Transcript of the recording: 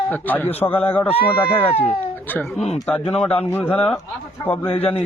আজকে সকাল 11টার সময় দেখা গেছে। তার জন্য আমার ডানকুনি থানা প্রবলেম জানি।